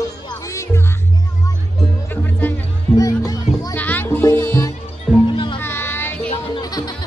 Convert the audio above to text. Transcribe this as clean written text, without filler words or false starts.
Nggak percaya. Kak Anggi. Hai.